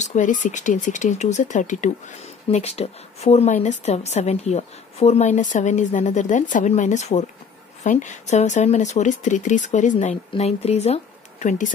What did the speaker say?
Square is 16, 16 2 is 32. Next 4 minus 7 here. 4 minus 7 is none other than 7 minus 4. Fine. So 7 minus 4 is 3, 3 square is 9, 9 3 is 27.